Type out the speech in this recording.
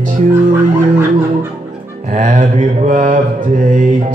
To you. Happy birthday.